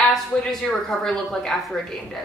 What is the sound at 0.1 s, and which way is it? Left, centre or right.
Speech, centre.